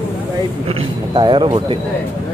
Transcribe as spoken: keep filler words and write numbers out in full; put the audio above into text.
Tyre പൊട്ടി.